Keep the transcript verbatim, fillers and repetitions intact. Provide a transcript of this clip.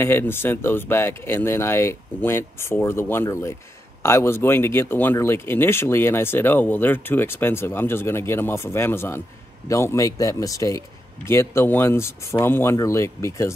Ahead and sent those back, and then I went for the Wonderlick. I was going to get the Wonderlick initially, and I said, oh, well, they're too expensive. I'm just gonna get them off of Amazon. Don't make that mistake. Get the ones from Wonderlick because